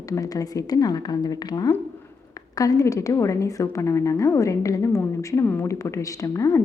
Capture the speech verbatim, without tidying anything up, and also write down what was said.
கொத்தமல்லி தழை சேர்த்து நல்லா கலந்து விட்டுடலாம். கலந்து விட்டுட்டு உடனே சர்வ் பண்ண வேண்டாங்க. ஒரு ரெண்டுலேருந்து மூணு நிமிஷம் நம்ம மூடி போட்டு வச்சிட்டோம்னா.